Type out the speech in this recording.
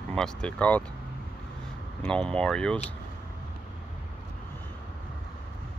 Must take out, no more use.